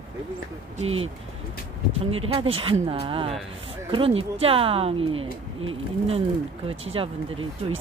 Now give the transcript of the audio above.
이 정리를 해야 되지 않나. 네. 그런 입장이 있는 그 지지자분들이 또.